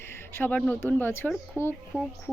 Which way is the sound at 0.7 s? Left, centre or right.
Left.